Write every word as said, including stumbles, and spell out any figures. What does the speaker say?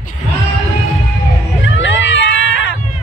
Luya!